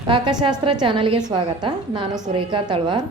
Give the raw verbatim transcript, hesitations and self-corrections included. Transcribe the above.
ಪಾಕಶಾಸ್ತ್ರ ಚಾನಲ್ಗೆ ಸ್ವಾಗತ. ನಾನು ಸುರೇಖಾ ತಳ್ವಾರ್.